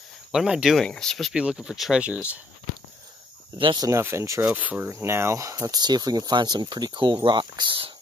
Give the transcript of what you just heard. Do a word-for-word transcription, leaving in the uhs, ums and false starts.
What am I doing? I'm supposed to be looking for treasures. That's enough intro for now. Let's see if we can find some pretty cool rocks.